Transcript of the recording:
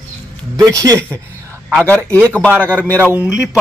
देखिए, अगर एक बार अगर मेरा उंगली।